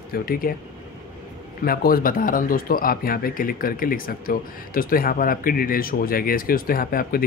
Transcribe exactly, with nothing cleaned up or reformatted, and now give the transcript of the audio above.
हो, ठीक है। मैं आपको बस बता रहा हूँ दोस्तों, आप यहाँ पे क्लिक करके लिख सकते हो। दोस्तों यहाँ पर आपकी डिटेल शो हो जाएगी। इसके दोस्तों यहाँ पे आपको।